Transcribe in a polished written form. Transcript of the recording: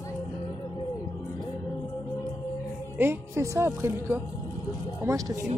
Et fais ça après, Lucas. Au moins, je te filme.